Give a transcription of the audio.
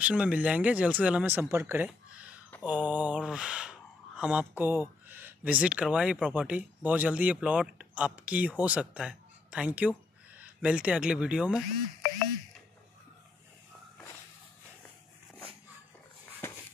में मिल जाएंगे। जल्द से जल्द हमें संपर्क करें और हम आपको विज़िट करवाएं ये प्रॉपर्टी। बहुत जल्दी ये प्लॉट आपकी हो सकता है। Thank you, मिलते हैं अगले वीडियो में।